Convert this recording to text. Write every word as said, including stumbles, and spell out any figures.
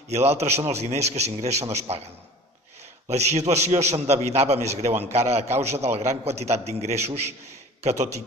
i l'altre són els diners que s'ingressen o es paguen. La situació s'endevinava més greu encara a causa de la gran quantitat d'ingressos que, tot i.